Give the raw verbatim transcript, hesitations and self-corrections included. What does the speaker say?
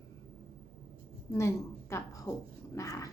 หนึ่ง กับ หก นะคะ